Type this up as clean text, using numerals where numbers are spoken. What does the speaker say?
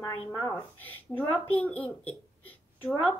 My mouth, dropping.